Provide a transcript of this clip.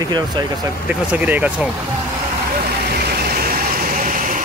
देख्न सकिरहेका छौँ।